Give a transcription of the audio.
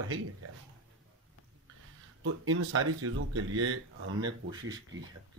है ही है क्या। तो इन सारी चीज़ों के लिए हमने कोशिश की है।